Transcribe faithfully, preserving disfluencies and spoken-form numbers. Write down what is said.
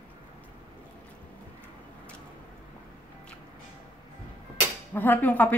Masarap yung kape.